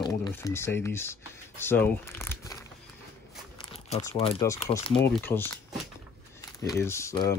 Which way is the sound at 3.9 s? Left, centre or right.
Centre.